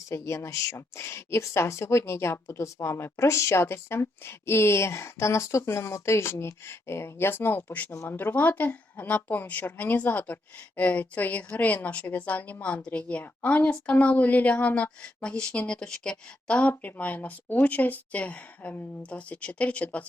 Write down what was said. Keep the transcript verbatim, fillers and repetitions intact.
Є на що. І все, сьогодні я буду з вами прощатися. І на наступному тижні я знову почну мандрувати. Напомню, що організатор цієї гри, нашої в'язальні мандри, є Аня з каналу Ліліана Магічні ниточки, та приймає нас участь двадцять чотири чи двадцять.